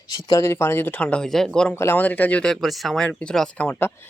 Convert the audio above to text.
শীতকালে যদি পানি যেহেতু ঠান্ডা হয়ে যায়, গরমকালে আমাদের এটা যেহেতু একবার সামারের ভিতরে আছে খামারটা।